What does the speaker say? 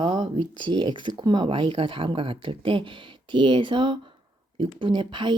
위치 x, y가 다음과 같을 때 t에서 6분의 파이.